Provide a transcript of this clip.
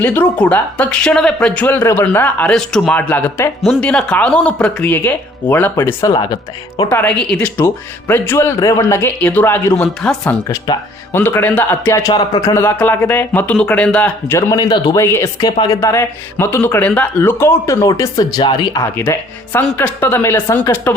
ಇದ್ರೂ ಕೂಡ ತಕ್ಷಣವೇ ಪ್ರಜ್ವಲ್ ರೇವಣ್ಣ ಅರೆಸ್ಟ್ ಮಾಡಲಾಗುತ್ತೆ, ಮುಂದಿನ ಕಾನೂನು ಪ್ರಕ್ರಿಯೆಗೆ ಒಳಪಡಿಸಲಾಗುತ್ತೆ. ಒಟ್ಟಾರೆಯಾಗಿ ಇದಿಷ್ಟು ಪ್ರಜ್ವಲ್ ರೇವಣ್ಣಗೆ ಎದುರಾಗಿರುವಂತಹ ಸಂಕಷ್ಟ. ಒಂದು ಕಡೆಯಿಂದ ಅತ್ಯಾಚಾರ ಪ್ರಕರಣ ದಾಖಲಾಗಿದೆ, ಮತ್ತೊಂದು ಕಡೆಯಿಂದ ಜರ್ಮನಿಯಿಂದ ದುಬೈಗೆ ಎಸ್ಕೇಪ್ ಆಗಿದ್ದಾರೆ, ಮತ್ತೊಂದು ಕಡೆಯಿಂದ ಲುಕೌಟ್ ನೋಟಿಸ್ ಜಾರಿ ಆಗಿದೆ. ಸಂಕಷ್ಟದ ಮೇಲೆ ಸಂಕಷ್ಟ.